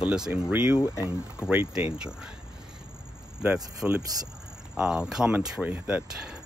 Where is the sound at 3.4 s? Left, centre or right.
Centre.